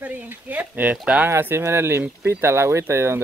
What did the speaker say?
Están así, miren, limpita la agüita y donde